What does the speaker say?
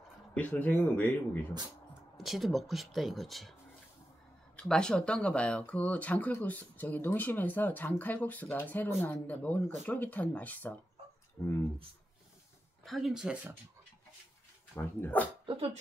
이 선생님은 왜 이러고 계셔? 지도 먹고 싶다 이거지. 그 맛이 어떤가 봐요. 그 장칼국수 저기 농심에서 장칼국수가 새로 나왔는데 먹으니까 쫄깃하니 맛있어. 파김치에서. 맛있네. 또.